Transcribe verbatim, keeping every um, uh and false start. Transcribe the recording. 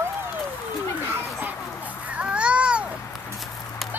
Oh.